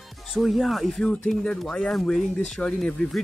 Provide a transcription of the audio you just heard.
So yeah, if you think that why I'm wearing this shirt in every video,